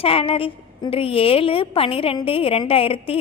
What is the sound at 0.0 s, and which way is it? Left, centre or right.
A woman's voice, left.